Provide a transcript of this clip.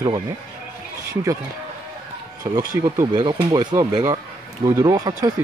들어가네. 신기하다. 자, 역시 이것도 메가 콤보에서 메가로이드로 합체할 수.